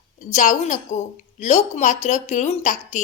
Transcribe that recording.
जाऊ नको, लोक मात्र पिळून टाकतील.